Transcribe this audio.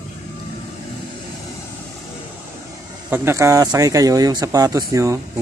Pag nakasakay kayo, yung sapatos nyo, kung